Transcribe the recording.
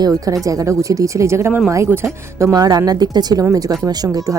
ওইখানে জায়গাটা গুছিয়ে দিয়েছিল। এই জায়গাটা আমার মাই গোছায়, তো মা রান্নার দিকটা ছিল, আমার মেজো কাকিমার সঙ্গে একটু।